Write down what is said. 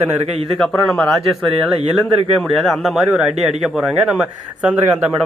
இருக்கு. இதுக்கப்புறம் நம்ம ராஜேஸ்வரியால எழுந்திருக்கவே முடியாது. அந்த மாதிரி ஒரு அடி அடிக்க போறாங்க நம்ம சந்திரகாந்தா மேடம்.